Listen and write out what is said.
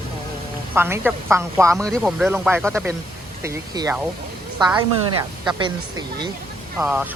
ฝั่งนี้จะฝั่งขวามือที่ผมเดินลงไปก็จะเป็นสีเขียว ซ้ายมือเนี่ยจะเป็นสี